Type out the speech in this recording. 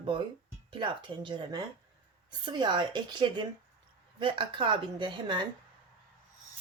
Boy pilav tencereme sıvı yağ ekledim ve akabinde hemen.